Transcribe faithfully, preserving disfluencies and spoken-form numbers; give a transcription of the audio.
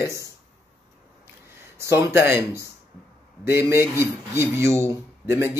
Yes. Sometimes they may give, give you, they may give